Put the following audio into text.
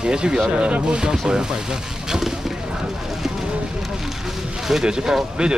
钱手举起来。买著这包，买著。